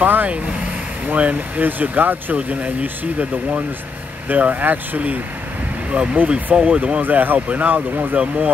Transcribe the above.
Fine when it's your godchildren and you see that the ones that are actually moving forward, the ones that are helping out, the ones that are more.